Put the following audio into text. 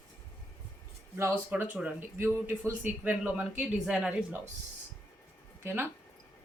Blouse కూడా చూడండి, beautiful సీక్వెన్లో మనకి డిజైనరీ బ్లౌజ్. ఓకేనా?